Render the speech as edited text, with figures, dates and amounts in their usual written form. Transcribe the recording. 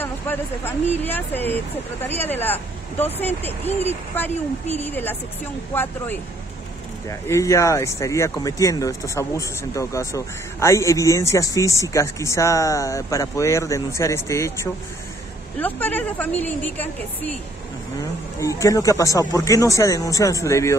Los padres de familia, se trataría de la docente Ingrid Pari Umpiri de la sección 4E. Ya, ella estaría cometiendo estos abusos en todo caso. ¿Hay evidencias físicas quizá para poder denunciar este hecho? Los padres de familia indican que sí. ¿Y qué es lo que ha pasado? ¿Por qué no se ha denunciado en su debido